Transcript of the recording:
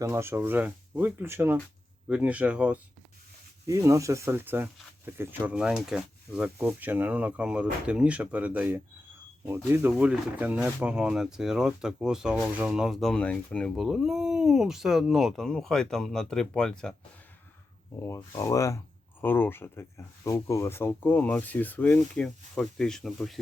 Наша вже виключена, вірніше, газ. І наше сальце таке чорненьке, закопчене. Ну, на камеру темніше передає. От, і доволі таке непогане цей раз. Такого сала вже в нас давненько не було. Ну, все одно, там, ну хай там на три пальця. От, але хороше таке. Толкове салко на всі свинки, фактично по всій.